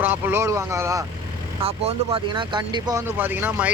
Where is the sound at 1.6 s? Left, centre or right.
Right; by 3.7 s centre.